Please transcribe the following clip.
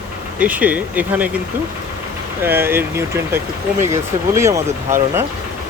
এসে এখানে কিন্তু এর নিউট্রিয়েন্টটা একটু কমে গেছে বলেই আমাদের ধারণা।